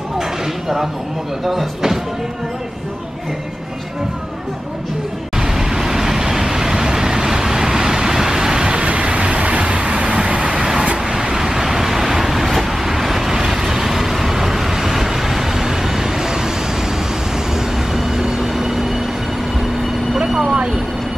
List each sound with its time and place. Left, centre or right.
0.2 s a sound: centre
1.4 s speech: centre
5.4 s vehicle: centre
17.6 s vehicle: centre
20.5 s vehicle: right